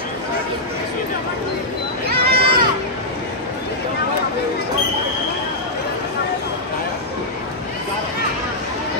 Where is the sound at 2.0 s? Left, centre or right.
Right.